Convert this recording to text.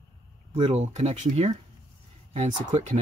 Little connection here, and so click connect.